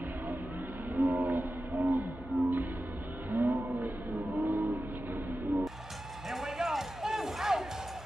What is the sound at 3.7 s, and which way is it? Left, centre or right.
Music, right.